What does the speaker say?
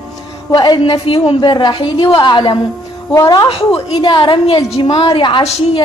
وأذن فيهم بالرحيل وأعلموا، وراحوا إلى رمي الجمار عشية.